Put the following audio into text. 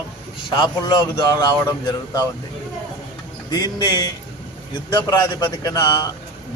షాపుల్లో రావడం జరుగుతూ ఉంది. దీన్ని యుద్ధ ప్రాతిపదికన.